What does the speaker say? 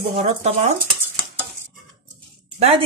بهارات طبعا. بعد.